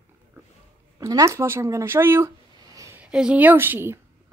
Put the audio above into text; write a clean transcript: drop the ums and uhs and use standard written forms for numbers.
The next plush I'm going to show you is Yoshi.